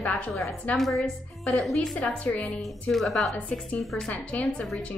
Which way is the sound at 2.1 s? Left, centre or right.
Left.